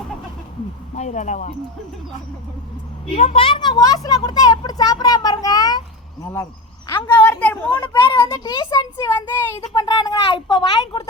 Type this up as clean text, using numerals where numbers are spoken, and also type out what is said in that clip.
மயிரளவா. இவன் பாருங்க, ஓசுல கொடுத்தா எப்படி சாப்பிடுறான் பாருங்க. நல்லா இருக்கு. அங்க ஒருத்தர் 3 பேர் வந்து டீசன்சி வந்து இது பண்றானுங்களா. இப்ப வாங்கி கொடுத்தா.